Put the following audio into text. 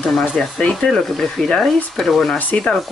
Más de aceite, lo que prefiráis, pero bueno, así tal